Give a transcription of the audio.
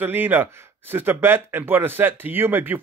Lena, Sister Beth, and Brother Seth, to you, my beautiful.